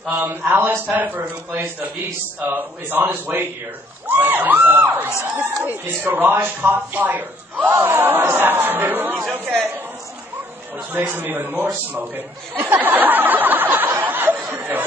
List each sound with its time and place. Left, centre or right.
0.2 s a man's voice: right
10.9 s speech: right
12.5 s a sound: right